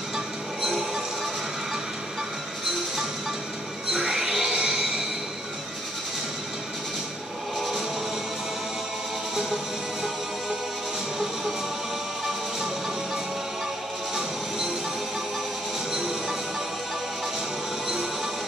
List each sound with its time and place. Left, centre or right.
0.7 s music: centre
3.9 s music: centre
9.3 s music: centre
15.9 s music: centre